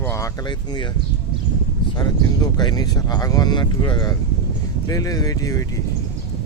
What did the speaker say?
ఆకలి అవుతుంది కదా, సరే తిందు ఒక 5 నిమిషాలు ఆగు అన్నట్టు కూడా కాదు. లేదు లేదు, వెయిట్ వెయిట్.